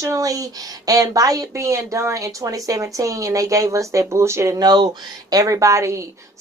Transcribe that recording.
And by it being done in 2017, and they gave us that bullshit and no, everybody